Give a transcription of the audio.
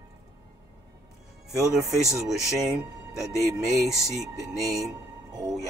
Fill their faces with shame, that they may seek the name, O.